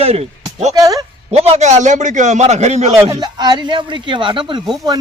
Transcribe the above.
શું કહે છે? ભોપા કે આ લેબડી કે મારા ઘરે મેલાવશે. એટલે આરી લેબડી કે વાટા પર ભોપો.